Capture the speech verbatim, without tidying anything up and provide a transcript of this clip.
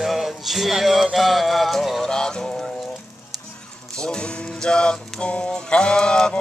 쉬어가더라도 손잡고 가보.